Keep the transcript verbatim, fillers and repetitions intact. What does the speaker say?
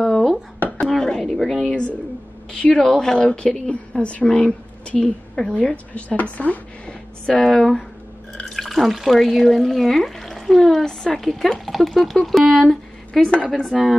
Alrighty, we're gonna use cute old Hello Kitty. That was for my tea earlier. Let's push that aside. So I'll pour you in here. A little sake cup. Boop, boop, boop. And Grayson opened some.